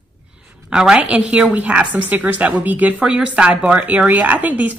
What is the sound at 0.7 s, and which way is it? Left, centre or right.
A woman's voice, centre.